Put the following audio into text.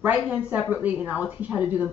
Right hand separately, and I will teach how to do them.